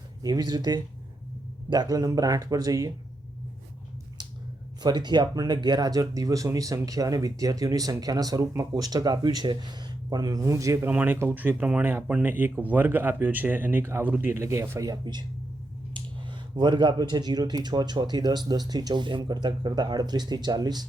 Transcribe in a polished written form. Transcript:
એવી જ રીતે દાખલા નંબર 8 પર જઈએ. ફરીથી આપણને ગેરહાજર દિવસોની સંખ્યા અને વિદ્યાર્થીઓની સંખ્યાના સ્વરૂપમાં કોષ્ટક આપ્યું છે, પણ હું જે પ્રમાણે કહું છું એ પ્રમાણે આપણને એક વર્ગ આપ્યો છે અને એક આવૃત્તિ એટલે કે એફઆઈ આપી છે. વર્ગ આપ્યો છે 0થી 6, 6થી 10, 10થી 14, એમ કરતાં કરતાં 38થી 40.